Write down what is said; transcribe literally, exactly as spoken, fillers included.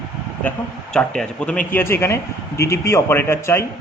দেখো, চারটে আছে। প্রথমে কি আছে এখানে? ডিটিপি অপারেটর চাই।